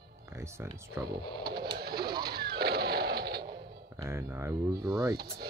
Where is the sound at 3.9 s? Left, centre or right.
Centre.